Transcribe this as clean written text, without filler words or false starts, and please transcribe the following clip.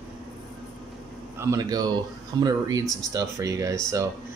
I'm gonna read some stuff for you guys. So.